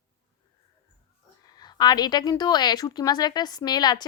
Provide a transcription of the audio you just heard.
আর এটা কিন্তু শুটকি মাছের একটা স্মেল আছে।